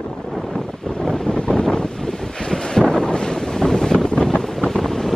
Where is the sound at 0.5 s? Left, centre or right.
Centre.